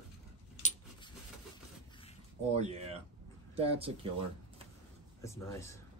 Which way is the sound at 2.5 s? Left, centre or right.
Centre.